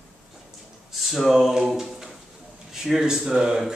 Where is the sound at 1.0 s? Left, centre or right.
Centre.